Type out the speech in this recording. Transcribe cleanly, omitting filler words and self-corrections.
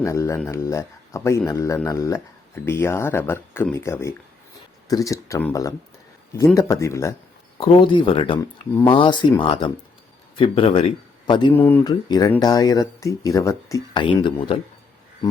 நல்ல நல்ல அவை நல்ல நல்ல அடியாரவர்க்கு மிகவே. திருச்சிற்றம்பலம். இந்த பதிவில் குரோதி வருடம் மாசி மாதம் பிப்ரவரி 13, 2025 முதல்.